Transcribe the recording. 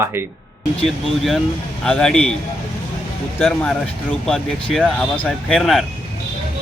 आहे. वंचित बहुजन आघाडी उत्तर महाराष्ट्र उपाध्यक्ष आबासाहेब खैरनार.